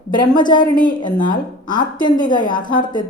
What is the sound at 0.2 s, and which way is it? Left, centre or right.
A woman's voice, centre.